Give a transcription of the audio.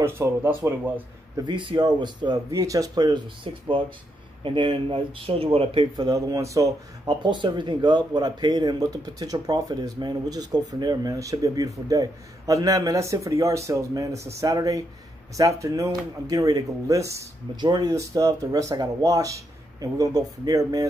Total. That's what it was. The VCR was, VHS players were $6. And then I showed you what I paid for the other one. So I'll post everything up, what I paid and what the potential profit is, man. And we'll just go from there, man. It should be a beautiful day. Other than that, man, that's it for the yard sales, man. It's a Saturday. It's afternoon. I'm getting ready to go list majority of the stuff. The rest I got to wash. And we're going to go from there, man.